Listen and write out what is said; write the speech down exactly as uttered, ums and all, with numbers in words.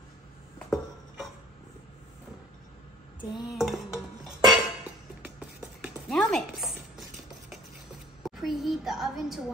Damn. Now mix. Preheat the oven to